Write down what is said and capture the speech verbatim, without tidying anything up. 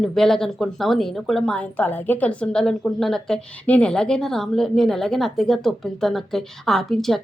నువ్వెలాగనుకుంటున్నావో నేను కూడా మా ఆయనతో అలాగే కలిసి ఉండాలనుకుంటున్నాను అక్కయ్య. నేను ఎలాగైనా రాములు నేను ఎలాగైనా అత్తయ్య గారితో ఒప్పిస్తాను అక్కయ్య, ఆపించి.